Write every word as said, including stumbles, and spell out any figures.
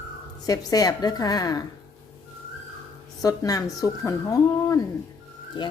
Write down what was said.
แซ่บๆเด้อค่ะ สดน้ำซุปฮ้อนๆแกง